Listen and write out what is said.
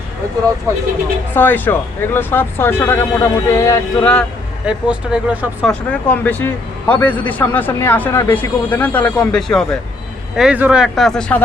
ওই জোড়াও 600। 600। এগুলো সব 600 টাকা মোটামুটি। এই এক জোড়া, এই পোস্টার, এগুলো সব 600 টাকা। কম বেশি হবে যদি সামনাসামনি আসেন আর বেশি কবুতর নেন তাহলে কম বেশি হবে। এই জোড়া একটা আছে সাদা।